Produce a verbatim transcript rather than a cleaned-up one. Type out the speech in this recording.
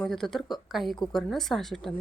होतो, तर काही कुकरनं सहा शिट्ट्यामध्ये.